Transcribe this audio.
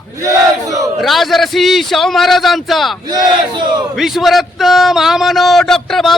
राजर्षी शाहू महाराजांचा, विश्वरत्न महामानव डॉक्टर.